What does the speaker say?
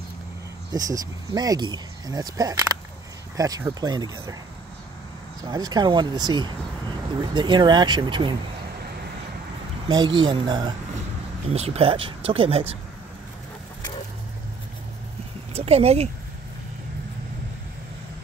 This is Maggie, and that's Patch. Patch and her playing together. So I just kind of wanted to see the interaction between Maggie and Mr. Patch. It's okay, Mags. It's okay, Maggie.